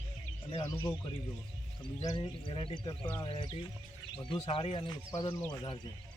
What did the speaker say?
અને અનુભવ કરી જુઓ તો બીજાની વેરાયટી કરતાં આ વેરાયટી વધુ સારી અને ઉત્પાદનમાં વધારે છે.